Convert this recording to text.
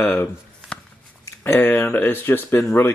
And it's just been really